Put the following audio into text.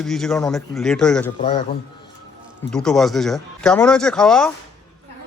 দিয়েছি, কারণ অনেক লেট হয়ে গেছে, প্রায় এখন 2টো বাজতে যায়। কেমন হয়েছে খাওয়া?